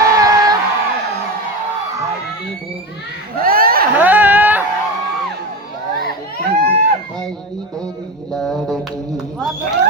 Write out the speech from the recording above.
ભાઈની બેની લાડકી.